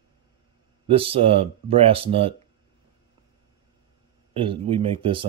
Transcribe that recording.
This brass nut, we make this